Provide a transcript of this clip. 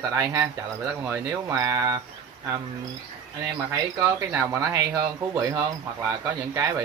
Tại đây ha, chào tạm biệt tất cả mọi người. Nếu mà anh em mà thấy có cái nào mà nó hay hơn, thú vị hơn, hoặc là có những cái bài.